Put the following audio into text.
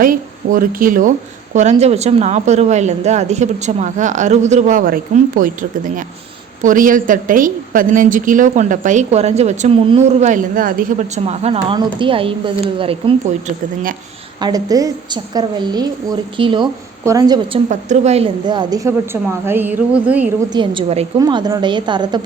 ஒரு கிலோ குறைஞ்சபட்சம் 40 ரூபாயிலேருந்து அதிகபட்சமாக 60 ரூபாய் வரைக்கும் போயிட்டுருக்குதுங்க. பொரியல் தட்டை 15 கிலோ கொண்ட பை குறைஞ்சபட்சம் 300 ரூபாயிலேருந்து அதிகபட்சமாக 450 வரைக்கும் போயிட்டுருக்குதுங்க. அடுத்து சக்கரவள்ளி ஒரு கிலோ குறைஞ்சபட்சம் 10 ரூபாயிலேருந்து அதிகபட்சமாக 20, 25 வரைக்கும் அதனுடைய தரத்தை.